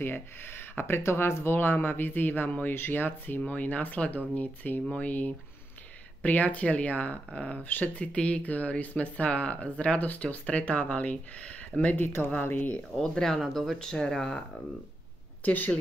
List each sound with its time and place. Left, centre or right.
0.0 s speech: left
12.9 s speech: centre
15.4 s a woman's voice: left